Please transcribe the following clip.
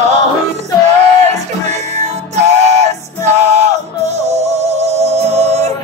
All who thirst will thirst no more.